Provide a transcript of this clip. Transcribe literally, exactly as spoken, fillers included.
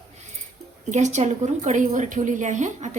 Gas चालू करून कढईवर ठेवलेली आहे. आता.